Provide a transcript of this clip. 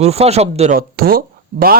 গুরফা শব্দের অর্থ বা।